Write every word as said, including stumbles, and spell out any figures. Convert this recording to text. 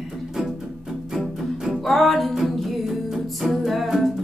Wanting you to love me.